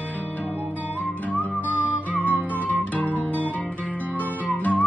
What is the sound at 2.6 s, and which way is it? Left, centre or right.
Guitar, left.